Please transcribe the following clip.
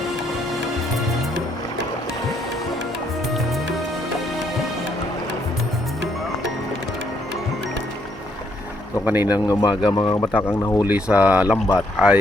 So kaninang umaga mga kabatak, ang nahuli sa lambat ay